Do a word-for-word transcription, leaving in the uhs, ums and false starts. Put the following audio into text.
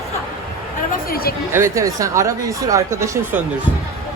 Araba sürecek mi? Evet evet sen arabayı sür, arkadaşın söndürsün.